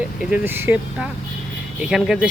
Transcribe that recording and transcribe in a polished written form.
এই যে শেপটা, এখানকার যে।